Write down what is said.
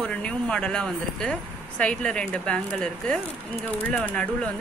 ஒரு நியூ மாடலாக வந்திருக்கு. சைடில் ரெண்டு பேங்கிள் இருக்குது. இங்கே உள்ள நடுவில் வந்து.